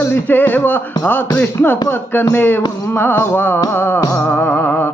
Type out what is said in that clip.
కలిసేవా, ఆ కృష్ణ పక్కనే ఉన్నావా?